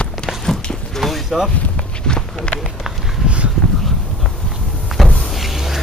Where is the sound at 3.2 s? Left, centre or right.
Right.